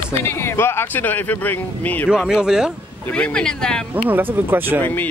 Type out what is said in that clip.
But actually, no, if you bring me, you want me over there? You bring me. Them? Mm-hmm, that's a good question. You bring me.